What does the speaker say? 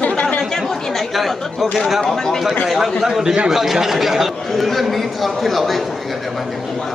เราจะพูดที่ไหนก็ โอเคครับเข้าใจแล้วรัฐมนตรีเข้าใจ คือเรื่องนี้ที่เราได้คุยกันเนี่ยมันอย่างนี้ครับ